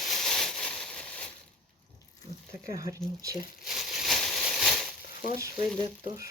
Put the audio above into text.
Ось таке гарнюче. Фарш вийде то,